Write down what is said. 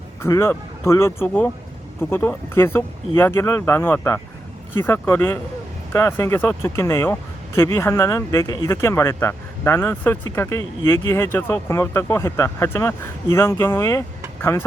돌려주고 두고도 계속 이야기를 나누었다. 기사거리가 생겨서 좋겠네요. 개비 한나는 내게 이렇게 말했다. 나는 솔직하게 얘기해줘서 고맙다고 했다. 하지만 이런 경우에 감사.